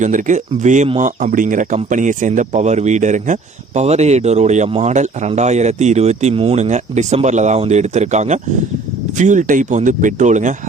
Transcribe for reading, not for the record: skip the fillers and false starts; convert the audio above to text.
வந்திருக்கு. வேமா அப்படிங்கிற கம்பெனியை சேர்ந்த பவர் வீடருங்க. Power வீடருடைய model 2023ங்க. டிசம்பரில் தான் வந்து எடுத்திருக்காங்க. ஃபியூல் டைப் வந்து பெட்ரோலுங்க.